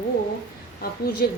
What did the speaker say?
ಆ ಪೂಜೆಗೆ.